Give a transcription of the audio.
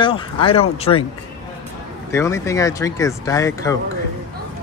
Well, I don't drink. The only thing I drink is Diet Coke.